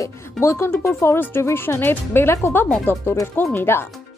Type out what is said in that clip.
Baikunthapur forest ডিভিশনের বেলাকোবা বন দপ্তরের কর্মীরা।